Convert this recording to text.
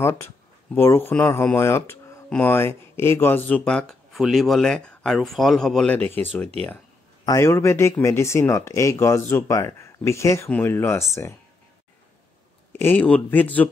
বৰষুণৰ সময়ত মই এই গছজোপাক ফুলিবলৈ আৰু ফল হ'বলৈ দেখিছোঁ। এতিয়া আয়ুৰ্বেদিক মেডিচিনত এই গছজোপাৰ বিশেষ মূল্য আছে। এই উদ্ভিদজোপা।